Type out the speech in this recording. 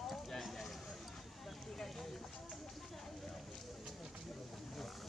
Ya, ya, ya.